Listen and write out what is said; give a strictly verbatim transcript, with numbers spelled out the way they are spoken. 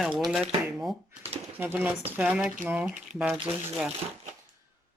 Lepiej mu. Natomiast Franek, no, bardzo źle.